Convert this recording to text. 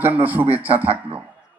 জন্য শুভেচ্ছা থাকলো।